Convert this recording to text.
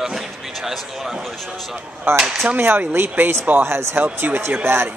Huntington Beach High School, and I play shortstop. All right, tell me how Elite Baseball has helped you with your batting.